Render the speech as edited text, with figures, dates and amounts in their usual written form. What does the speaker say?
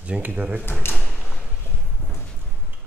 Dzięki, Darek.